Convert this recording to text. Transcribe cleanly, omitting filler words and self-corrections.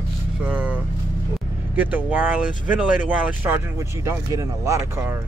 So get the wireless, ventilated wireless charging, which you don't get in a lot of cars.